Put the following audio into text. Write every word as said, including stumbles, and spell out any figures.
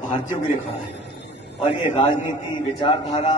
भारतीयों के लिए खड़ा है और ये राजनीति, विचारधारा।